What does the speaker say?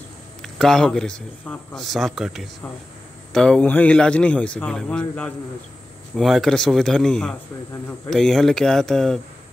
का हो गए से? सांप काटे। हाँ। तो वहाँ इलाज नहीं हो इसे? हाँ, वहाँ इलाज नहीं हो। वहाँ एक सुविधा नहीं है। हाँ, सुविधा नहीं हो। तो यहाँ लेके आया था।